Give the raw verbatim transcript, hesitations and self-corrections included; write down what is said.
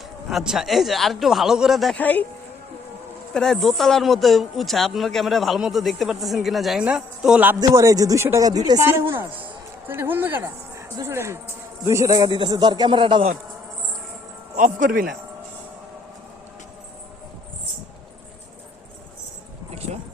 আচ্ছা, এই যে আর একটু ভালো করে দেখাই, প্রায় দোতলার মতো উঁচা। আপনার ক্যামেরা ভালো মতো দেখতে পারতেছেন কিনা জানি না। তো লাভ দিব এই যে দুইশো টাকা দিতেছি। দুইশো টাকা দিতেছে। ধর ক্যামেরাটা ধর, অফ করবি না। একশো।